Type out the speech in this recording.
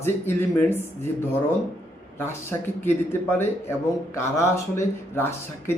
যে এলিমেন্টস, যে ধরন রাজসাক্ষী কে দিতে পারে এবং কারা আসলে রাজসাক্ষী।